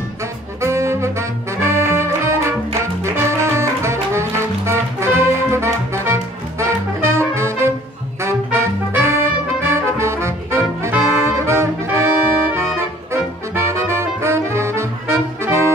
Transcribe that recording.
(no speech)